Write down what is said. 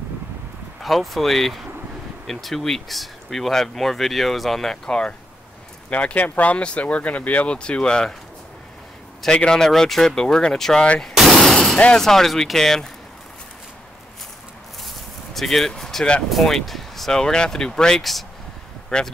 Hopefully in 2 weeks we will have more videos on that car. Now I can't promise that we're going to be able to take it on that road trip, but we're going to try as hard as we can to get it to that point. So we're going to have to do brakes, we're going to have to